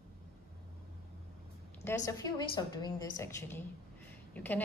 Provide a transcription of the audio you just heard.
There's a few ways of doing this actually. You can